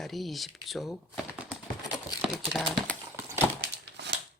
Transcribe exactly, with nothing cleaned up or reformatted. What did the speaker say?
이십 쪽 책이랑.